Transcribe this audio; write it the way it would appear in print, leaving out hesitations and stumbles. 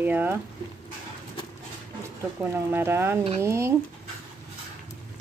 Kaya gusto ko ng maraming.